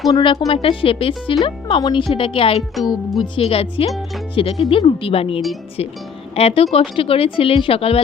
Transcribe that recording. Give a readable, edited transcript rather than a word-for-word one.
কোনো রকম একটা শেপ এসেছিলো, মামনি সেটাকে আর একটু গুছিয়ে গাছিয়ে সেটাকে দিয়ে রুটি বানিয়ে দিচ্ছে। এত কষ্ট করে ছেলের সকালবেলা।